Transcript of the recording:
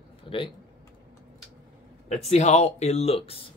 Okay, let's see how it looks.